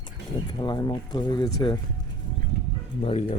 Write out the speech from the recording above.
খেলায় মত্ত হয়ে গেছে, বাড়ি গেল।